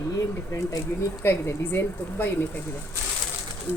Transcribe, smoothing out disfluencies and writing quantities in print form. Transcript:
ಏನು ಡಿಫ್ರೆಂಟಾಗಿ ಯುನೀಕ್ ಆಗಿದೆ ಡಿಸೈನ್, ತುಂಬ ಯುನೀಕ್ ಆಗಿದೆ.